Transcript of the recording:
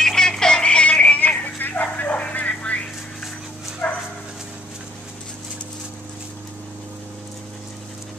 You can send him in.